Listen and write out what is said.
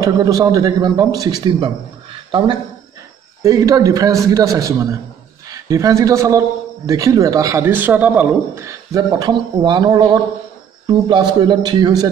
পাৰ্থক্যটো চাওঁ, তেতিয়া কিমান পাম? 16 পাম। তাৰমানে এইকেইটাৰ ডিফাৰেঞ্চকেইটা চাইছোঁ, মানে ডিফাৰেঞ্চকেইটা চালত দেখিলোঁ, এটা সাদৃশ্য এটা পালোঁ যে প্ৰথম ওৱানৰ লগত টু প্লাছ কৰিলে থ্ৰী হৈছে।